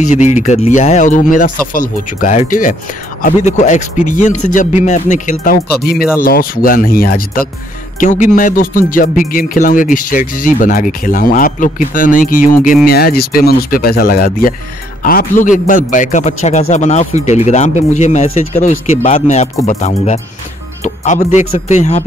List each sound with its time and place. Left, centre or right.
0.1 s speech: left